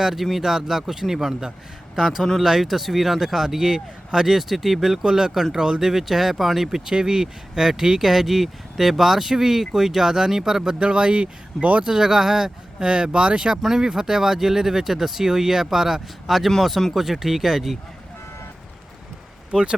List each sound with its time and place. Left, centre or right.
0.0 s speech: centre; by 11.9 s right
11.9 s speech: centre
13.6 s speech: centre
19.5 s speech: right